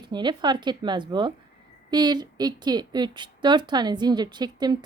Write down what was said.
Tekniğiyle fark etmez bu. 1, 2, 3, 4 tane zincir çektim.